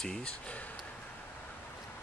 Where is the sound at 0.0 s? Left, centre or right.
Centre.